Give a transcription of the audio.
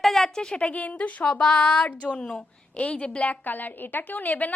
যাচ্ছে সেটা কিন্তু সবার জন্য। এই যে ব্ল্যাক কালার, এটা কেউ নেবে না।